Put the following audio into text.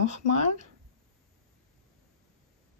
Nochmal.